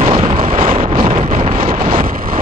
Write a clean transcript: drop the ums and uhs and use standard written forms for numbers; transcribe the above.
(no speech)